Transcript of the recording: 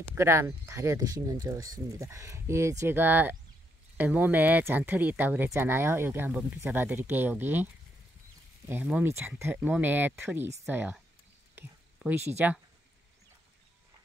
10g 달여 드시면 좋습니다. 예, 제가 몸에 잔털이 있다고 그랬잖아요. 여기 한번 비춰봐 드릴게요. 여기. 예, 몸에 털이 있어요. 이렇게 보이시죠?